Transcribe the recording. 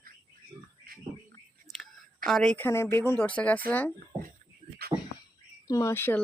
আর এইখানে বেগুন ধরছে গাছে, মাশাআল্লাহ।